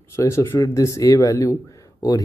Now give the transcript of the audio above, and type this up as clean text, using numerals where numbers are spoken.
So I substitute this a value over